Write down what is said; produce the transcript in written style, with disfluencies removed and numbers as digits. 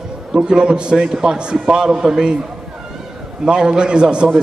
Do quilômetro 100 que participaram também na organização desse.